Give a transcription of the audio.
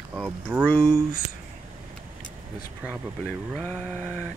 A bruise. It's probably right.